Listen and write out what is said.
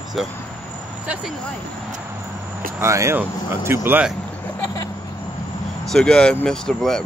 So. Stop saying the light. I am. I'm too black. So guys, Mr. Black.